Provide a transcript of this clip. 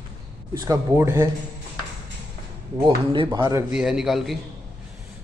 इसका बोर्ड है वो हमने बाहर रख दिया है निकाल के।